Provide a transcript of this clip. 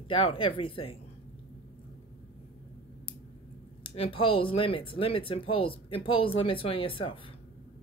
Doubt everything. Impose limits. Limits imposed. Impose limits on yourself.